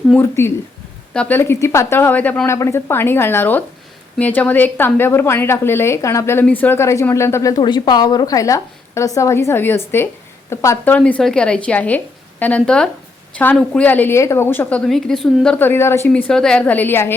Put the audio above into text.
मुरतील. तर आपल्याला किती पातळ हवं आहे त्याप्रमाणे आपण याच्यात पाणी घालणार आहोत. मी याच्यामध्ये एक तांब्याभर पाणी टाकलेलं आहे, कारण आपल्याला मिसळ करायची म्हटल्यानंतर आपल्याला थोडीशी पावाबरोबर खायला रस्साभाजीच हवी असते. तर पातळ मिसळ करायची आहे. त्यानंतर छान उकळी आलेली आहे. तर बघू शकता तुम्ही किती सुंदर तरीदार अशी मिसळ तयार झालेली आहे.